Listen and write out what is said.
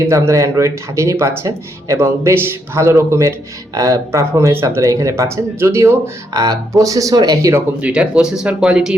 কিন্তু আপনারা অ্যান্ড্রয়েড 13ই পাচ্ছেন এবং বেশ ভালো রকমের পারফরমেন্স আপনারা এখানে পাচ্ছেন। যদিও প্রসেসর একই রকম, দুইটার প্রসেসর কোয়ালিটি।